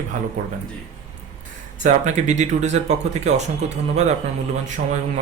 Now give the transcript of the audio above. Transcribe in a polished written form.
ভালো করবেন। জি। স্যার, আপনাকে বিডি টুডেজের পক্ষ থেকে অসংখ্য ধন্যবাদ আপনার মূল্যবান সময় এবং।